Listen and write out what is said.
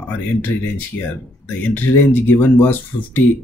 Or entry range here. The entry range given was 50.